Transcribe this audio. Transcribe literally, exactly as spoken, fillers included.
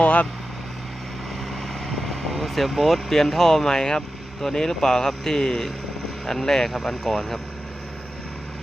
ครับ โอ้เสียโบ๊ทเปลี่ยนท่อใหม่ครับ ตัวนี้หรือเปล่าครับที่ อันแรกครับอันก่อนครับ